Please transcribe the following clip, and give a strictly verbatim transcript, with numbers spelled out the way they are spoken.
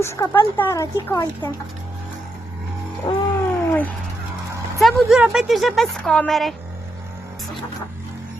Пушка, пантера, тікайте. Ой. Це буду робити вже без камери.